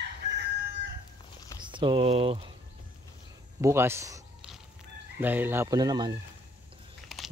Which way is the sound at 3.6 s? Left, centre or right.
Centre.